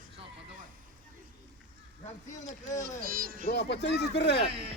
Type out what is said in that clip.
Гравців накрили. Рома, потягніть вперед!